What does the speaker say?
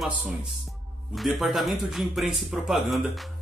O Departamento de Imprensa e Propaganda.